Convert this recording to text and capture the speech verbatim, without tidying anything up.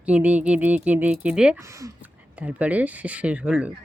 কেঁদে কেঁদে কেঁদে কেঁদে তারপরে সে শেষ হলো।